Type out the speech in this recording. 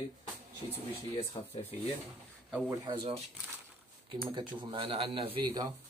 شي تويشيات خفافيين. أول حاجة كما كتشوفوا معنا عندنا فيغا.